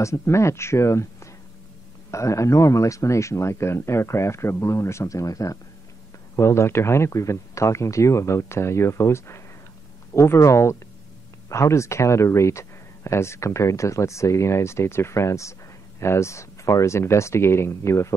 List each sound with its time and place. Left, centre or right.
0.0 s speech: left
6.3 s speech: left